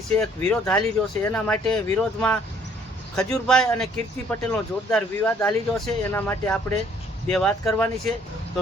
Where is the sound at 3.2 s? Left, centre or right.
Centre.